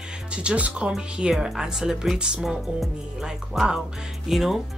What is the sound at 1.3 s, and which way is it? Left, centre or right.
A woman's voice, centre.